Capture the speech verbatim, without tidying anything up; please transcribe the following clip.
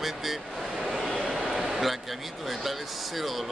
Blanqueamiento dentales, cero dolor.